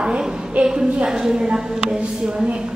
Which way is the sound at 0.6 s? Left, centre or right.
Right.